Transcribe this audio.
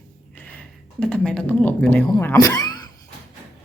แล้วทำไมเราต้องหลบอยู่ในห้องน้ำ?